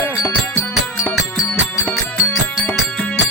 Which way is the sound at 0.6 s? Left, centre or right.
Left.